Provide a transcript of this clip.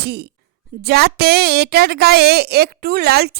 যাতে এটার গায়ে একটু লালচে।